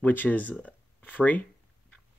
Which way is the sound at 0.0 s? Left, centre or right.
Left.